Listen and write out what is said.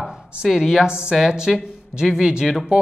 Seria 7 dividido por